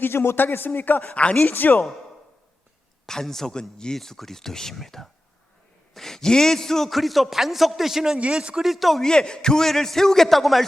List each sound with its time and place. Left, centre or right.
0.0 s a man's voice: left
1.1 s speech: left
1.5 s speech: left
3.1 s a man's voice: centre
8.7 s a man's voice: centre
9.0 s speech: centre